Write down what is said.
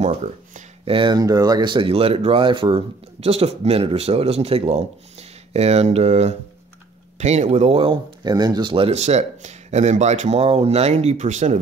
Marker. And like I said, you let it dry for just a minute or so. It doesn't take long. And paint it with oil and then just let it set. And then by tomorrow, 90% of